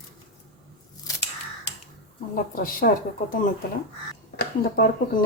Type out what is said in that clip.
நல்லா ஃப்ரெஷ்ஷாக இருக்குது கொத்தமல்லி தழை. இந்த பருப்புக்கு.